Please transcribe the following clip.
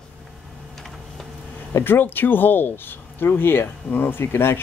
I drilled two holes through here. I don't know if you can actually